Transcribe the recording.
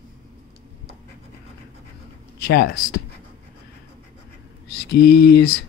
Chest. Skis.